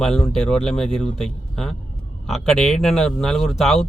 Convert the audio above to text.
బండ్లు ఉంటాయి, రోడ్ల మీద తిరుగుతాయి. అక్కడ ఏంటన్నా నలుగురు తాగుతూ.